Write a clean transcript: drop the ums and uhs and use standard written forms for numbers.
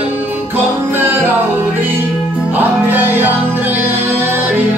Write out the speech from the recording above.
Kommer aldri at jeg angrer.